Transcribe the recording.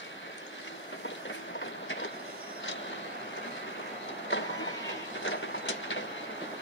(no speech)